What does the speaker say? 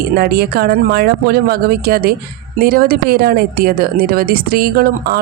നടിയെ കാണാൻ മഴ പോലും വകവയ്ക്കാതെ നിരവധി പേരാണ് എത്തിയത്. നിരവധി സ്ത്രീകളും.